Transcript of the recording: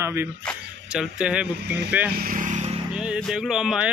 अभी चलते हैं बुकिंग पे। ये देख लो हम आए।